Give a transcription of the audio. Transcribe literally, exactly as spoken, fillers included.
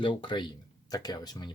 Для України. Таке ось мені.